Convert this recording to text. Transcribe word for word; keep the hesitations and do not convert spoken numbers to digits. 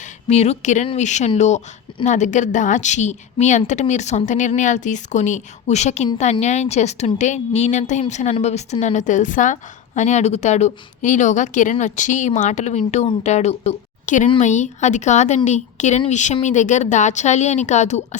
మీరు కిరణ్ విషయంలో నా దగ్గర దాచి మీ అంతట మీరు సొంత నిర్ణయాలు తీసుకొని ఉషకి ఇంత అన్యాయం చేస్తుంటే నేనెంత హింసను అనుభవిస్తున్నానో తెలుసా అని అడుగుతాడు. ఈలోగా కిరణ్ వచ్చి ఈ మాటలు వింటూ ఉంటాడు. కిరణ్మయి, అది కాదండి, కిరణ్ విషయం మీ దగ్గర దాచాలి అని కాదు.